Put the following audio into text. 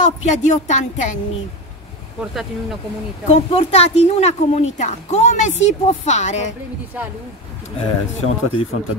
Coppia di ottantenni portati in una comunità. Comportati in una comunità, come si può fare? Problemi di salute. Siamo stati di fronte a